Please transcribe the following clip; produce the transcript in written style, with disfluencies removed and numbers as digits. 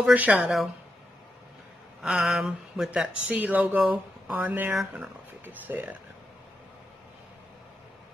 Shadow with that C logo on there. I don't know if you can see it.